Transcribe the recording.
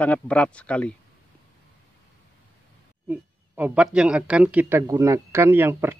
Sangat berat sekali. Obat yang akan kita gunakan yang pertama.